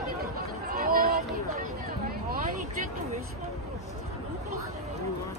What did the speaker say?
아니, 쟤 또 왜 시간?